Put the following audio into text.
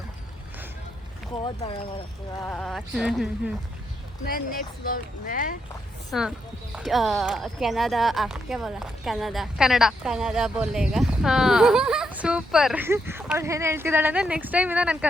बहुत बड़ा बड़ा पूरा अच्छा। मैं नेक्स्ट व्लॉग में कनाडा, क्या बोला, कनाडा। ಕನ್ನಡ. कनाडा बोलेगा। ಹಾಂ, ಸೂಪರ್. ಅವ್ಳು ಏನು ಹೇಳ್ತಿದ್ದಾಳೆ ಅಂದರೆ, ನೆಕ್ಸ್ಟ್ ಟೈಮ್ ಇಂದ ನಾನು.